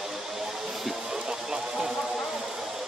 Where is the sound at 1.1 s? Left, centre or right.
Right.